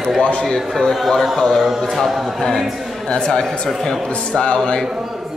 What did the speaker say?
A washi acrylic watercolor over the top of the pen, and that's how I sort of came up with this style. And I